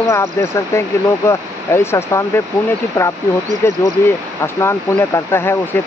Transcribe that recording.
आप देख सकते हैं कि लोग इस स्थान पे पुण्य की प्राप्ति होती है। जो भी स्नान पुण्य करता है उसे।